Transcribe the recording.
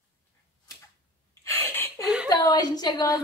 Então, a gente chegou aos